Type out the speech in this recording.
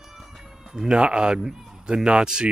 The Nazi